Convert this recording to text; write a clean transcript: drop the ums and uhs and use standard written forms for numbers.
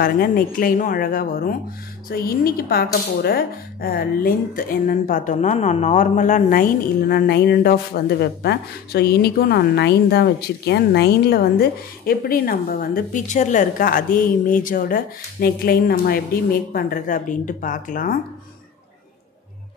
பாருங்கள், நெக்லைனும் அழகாக வரும். ஸோ இன்றைக்கி பார்க்க போகிற லென்த் என்னன்னு பார்த்தோம்னா, நான் நார்மலாக 9 இல்லைனா 9.5 வந்து வைப்பேன். ஸோ இன்றைக்கும் நான் 9 தான் வச்சுருக்கேன். 9ல் வந்து எப்படி நம்ம வந்து பிக்சரில் இருக்க அதே இமேஜோட நெக்லைன் நம்ம எப்படி மேக் பண்ணுறது அப்படின்ட்டு பார்க்கலாம்.